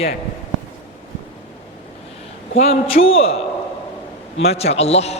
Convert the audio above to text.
ยก ความชั่ว มาจากอัลลอฮ์